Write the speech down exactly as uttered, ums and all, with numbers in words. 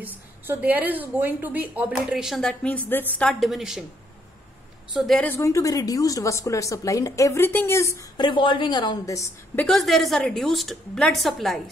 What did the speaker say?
So there is going to be obliteration, that means they start diminishing. So there is going to be reduced vascular supply, and everything is revolving around this because there is a reduced blood supply.